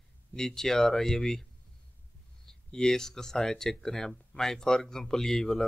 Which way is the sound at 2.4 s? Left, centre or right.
Centre.